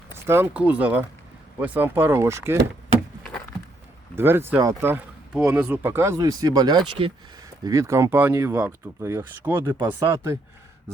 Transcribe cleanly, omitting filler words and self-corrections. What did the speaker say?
Стан кузова. Ось вам порожки, дверцята понизу. Показую всі болячки від компанії ВАГ. Тобто як Шкоди, Пасати.